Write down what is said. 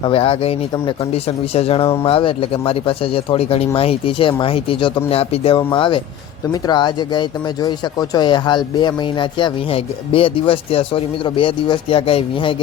હવે આ ગાયની તમને કન્ડિશન વિશે જણાવવામાં આવે, એટલે કે મારી પાસે જે થોડી ઘણી માહિતી છે, માહિતી જો તમને આપી દેવામાં આવે તો મિત્રો, આ જે ગાય તમે જોઈ શકો છો એ હાલ 2 મહિના થયા વિહાઈ, 2 દિવસ થયા, સોરી મિત્રો, 2 દિવસ થયા ગાય વિહાઈ.